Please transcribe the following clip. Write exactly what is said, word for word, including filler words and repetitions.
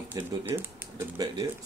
Penyedut dia, ada bag dia.